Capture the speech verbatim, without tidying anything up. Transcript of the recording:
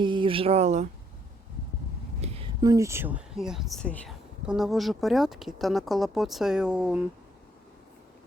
Її жрала. Ну нічого, я цей понавожу порядки та наколопоцаю.